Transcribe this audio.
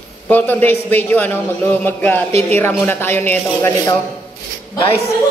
For today's video, ano, magtitira muna tayo nito ganito. Guys.